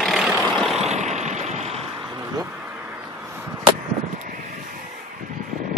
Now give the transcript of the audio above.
There we go.